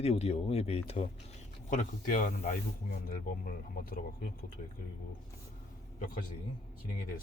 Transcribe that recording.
오디오 에비에이터 효과를 극대화하는 라이브 공연 앨범을 한번 들어봤고요. 토토의. 그리고 몇 가지 기능에 대해서.